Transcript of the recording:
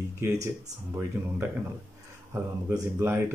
Leakage സംഭവിക്കുന്നുണ്ട് എന്നുള്ളത്. അത് നമുക്ക് സിമ്പിളായിട്ട്.